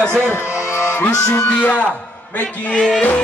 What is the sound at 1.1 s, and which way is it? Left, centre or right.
Music, left.